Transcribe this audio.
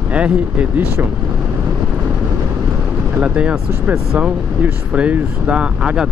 R Edition. Ela tem a suspensão e os freios da HD.